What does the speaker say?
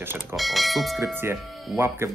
Jeszcze tylko o subskrypcję, łapkę w